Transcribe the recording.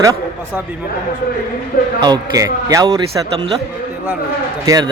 ಹೊಸ ಭೀಮಪ್ಪ ಮಸೂತಿ. ಓಕೆ, ಯಾವ ಊರಿ ಸರ್ ತಮ್ಮದು? ತೇರ್ದಾಳ.